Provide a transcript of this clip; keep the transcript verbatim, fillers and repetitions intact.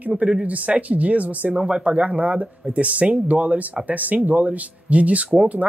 No período de sete dias você não vai pagar nada, vai ter cem dólares, até cem dólares de desconto na